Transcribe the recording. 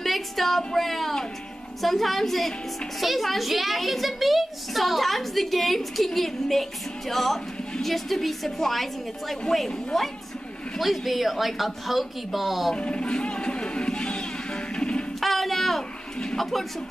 Mixed up round. Sometimes Jack and the Beanstalk. Sometimes the games can get mixed up just to be surprising. It's like, wait, what? Please be like a Pokeball. Oh no! I put some.